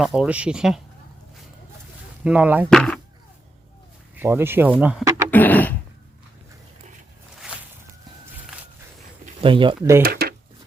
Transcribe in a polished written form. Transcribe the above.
Ổ nó xí thế nó lái rồi bỏ đi xí hậu nó bây giờ đây.